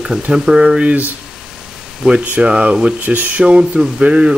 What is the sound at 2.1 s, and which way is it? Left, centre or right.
Speech, right.